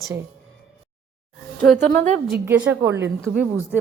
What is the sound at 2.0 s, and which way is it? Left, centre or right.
Speech, right.